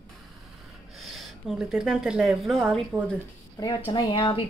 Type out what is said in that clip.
உங்களுக்கு தெரியுதான்னு தெரியல எவ்வளோ ஆவி போகுது. அப்படியே வச்சேன்னா ஏன் ஆவி.